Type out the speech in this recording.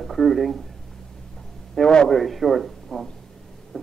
Crude English. They were all very short poems. The